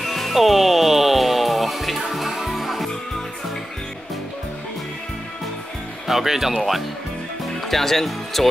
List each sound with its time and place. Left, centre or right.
0.0 s music: centre
6.0 s speech: centre
7.6 s speech: centre